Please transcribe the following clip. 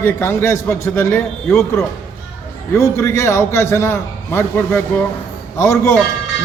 ಕಾಂಗ್ರೆಸ್ ಪಕ್ಷದಲ್ಲಿ ಯುವಕರಿಗೆ ಅವಕಾಶನ ಮಾಡಿಕೊಡ್ಬೇಕು ಅವ್ರಿಗೂ.